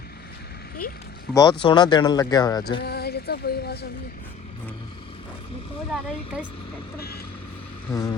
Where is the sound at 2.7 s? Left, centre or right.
Left.